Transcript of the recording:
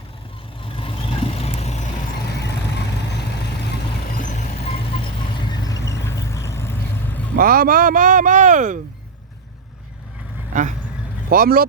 มา มา มา มา อ่ะ พร้อมรบ